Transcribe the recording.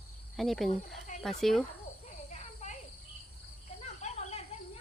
อันนี้เป็นปลาซิว